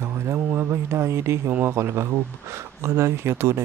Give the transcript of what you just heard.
يعلم ما بين أيديهم وما خلفهم ولا يحيطون.